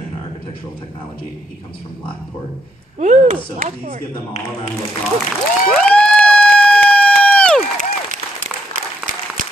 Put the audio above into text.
In architectural technology, and he comes from Lockport. Woo! So please give them all a round of applause. Woo!